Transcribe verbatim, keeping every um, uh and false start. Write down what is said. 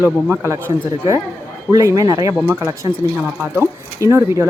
இவ்வளோ பொம்மை கலெக்ஷன்ஸ் இருக்குது. உள்ளேயுமே நிறைய பொம்மை கலெக்ஷன்ஸ் இன்றைக்கி நம்ம பார்த்தோம். இன்னொரு வீடியோவில்.